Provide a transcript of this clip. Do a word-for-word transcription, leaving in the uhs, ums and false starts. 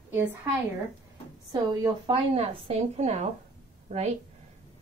Is higher. So you'll find that same canal, right?